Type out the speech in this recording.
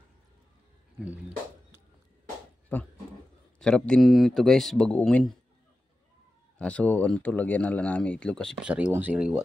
Pa. Sarap din ito guys, bagoongin. Kaso ano to, lagyan na lang namin itlog kasi sariwang sariwa.